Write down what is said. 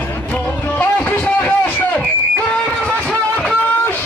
Alkış arkadaşlar. Grevin başı alkış.